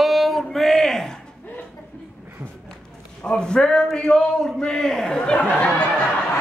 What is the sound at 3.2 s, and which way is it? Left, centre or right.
A man's voice, centre.